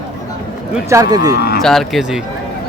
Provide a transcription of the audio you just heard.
দুধ 4 KG. 4 KG.